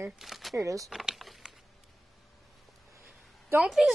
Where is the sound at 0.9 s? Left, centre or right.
Centre.